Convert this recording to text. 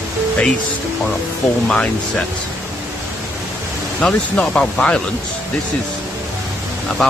Based on a full mindset. Now, this is not about violence. This is about